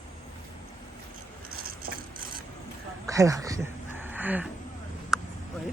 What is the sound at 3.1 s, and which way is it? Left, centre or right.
Speech, centre.